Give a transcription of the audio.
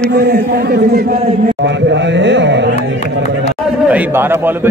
भाई 12 बॉलों पे।